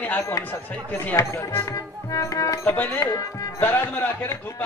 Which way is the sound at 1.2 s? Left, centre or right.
Left.